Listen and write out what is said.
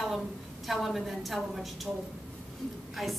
Tell them, tell them, and then tell them what you told them. I